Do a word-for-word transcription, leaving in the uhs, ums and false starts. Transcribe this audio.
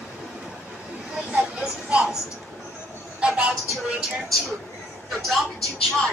Cleanup is fast. About to return to the dock to charge.